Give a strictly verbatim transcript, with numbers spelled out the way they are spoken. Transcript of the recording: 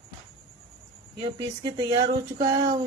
यह पीस के तैयार हो चुका है। अब।